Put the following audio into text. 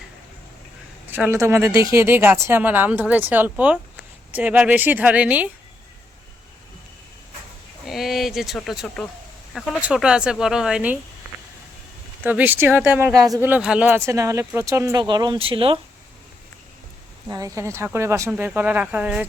চলো তোমাদের দেখিয়ে দিই, গাছে আমার আম ধরেছে অল্প, তো এবার বেশি ধরেনি। এই যে ছোট ছোট, এখনো ছোট আছে, বড় হয়নি। তো বৃষ্টি হতে আমার গাছগুলো ভালো আছে, না হলে প্রচণ্ড গরম ছিল। আর এখানে ঠাকুরের বাসন বের করা রাখা।